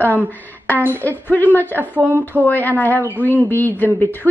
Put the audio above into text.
And it's pretty much a foam toy, and I have green beads in between.